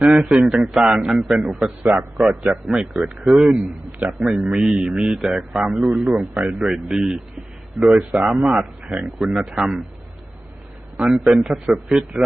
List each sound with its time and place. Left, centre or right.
0.0 s a man's voice: centre
7.8 s speech: centre
8.1 s a man's voice: centre
10.9 s a man's voice: centre